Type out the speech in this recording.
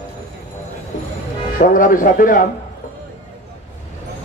সংগ্রামী সাথীরা।